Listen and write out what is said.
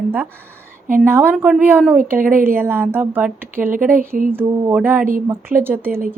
ಅಂತ. ಆ್ಯಂಡ್ ನಾವು ಅಂದ್ಕೊಂಡ್ವಿ ಅವನು ಕೆಳಗಡೆ ಇಳಿಯಲ್ಲ ಅಂತ, ಬಟ್ ಕೆಳಗಡೆ ಇಳಿದು ಓಡಾಡಿ ಮಕ್ಕಳ ಜೊತೆ ಎಲ್ಲ.